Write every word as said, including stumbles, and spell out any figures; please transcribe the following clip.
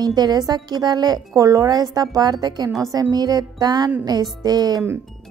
Me interesa aquí darle color a esta parte, que no se mire tan, este,